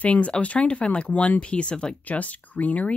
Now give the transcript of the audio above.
things. I was trying to find like one piece of like just greenery.